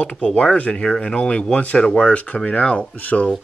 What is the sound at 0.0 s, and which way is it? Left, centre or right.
Speech, left.